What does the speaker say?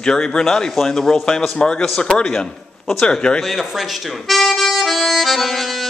Gary Brunatti playing the world-famous Margus accordion. Let's hear it, Gary. Playing a French tune.